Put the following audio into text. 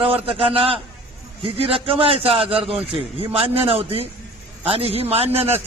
प्रवर्तकांना ही जी रक्कम आहे 6200 ही मान्य नव्हती आणि ही मान्य नसल्यामुळे.